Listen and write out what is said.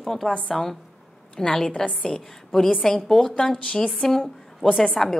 Pontuação na letra C. Por isso é importantíssimo você saber.